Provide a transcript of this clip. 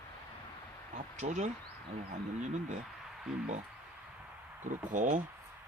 앞 조절? 아이고, 안 열리는데. 이 뭐 그렇고.